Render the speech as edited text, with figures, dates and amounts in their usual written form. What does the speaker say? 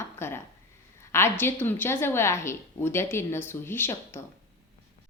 करा. आज जे तुमच्याजवळ आहे उद्या ते नसूही शकतं.